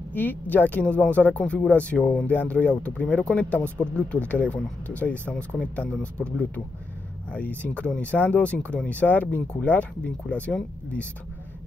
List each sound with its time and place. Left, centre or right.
0.1 s speech: left